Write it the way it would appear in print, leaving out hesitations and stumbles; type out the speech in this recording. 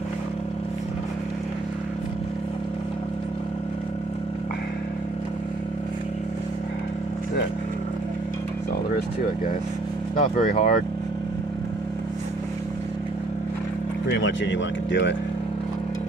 That's it. That's all there is to it, guys. It's not very hard. Pretty much anyone can do it.